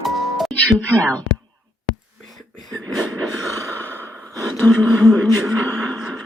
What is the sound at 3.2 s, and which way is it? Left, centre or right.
Gasp, right.